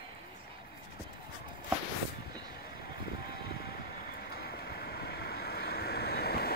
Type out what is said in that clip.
(no speech)